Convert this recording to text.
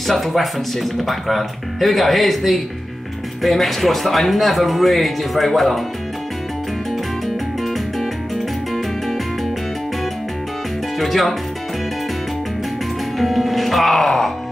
Subtle references in the background. Here we go, here's the BMX course that I never really did very well on. Let's do a jump. Ah!